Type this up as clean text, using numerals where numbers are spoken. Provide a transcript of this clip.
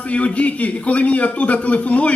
І одіті, і коли мені оттуда телефонують,